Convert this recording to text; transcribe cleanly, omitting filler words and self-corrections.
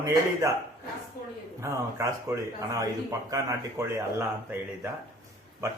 ಹೇಳಿದ್ದ, ಕ್ರಾಸ್ ಕೋಳಿ ಅಣ್ಣ, ಇದು ಪಕ್ಕಾ ನಾಟಿ ಕೋಳಿ ಅಲ್ಲ ಅಂತ ಹೇಳಿದ್ದ. ಬಟ್.